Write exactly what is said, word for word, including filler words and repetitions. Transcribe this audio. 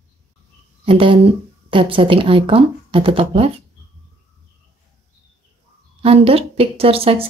And then tap setting icon at the top left. Under picture section,